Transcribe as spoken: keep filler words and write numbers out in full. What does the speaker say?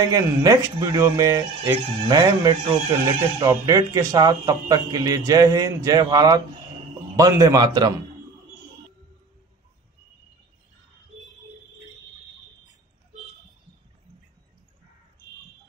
Next video में एक नए मेट्रो के लेटेस्ट अपडेट के साथ। तब तक के लिए जय हिंद, जय भारत, वंदे मातरम।